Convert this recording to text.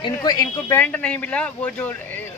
इनको बैंड नहीं मिला, वो जो।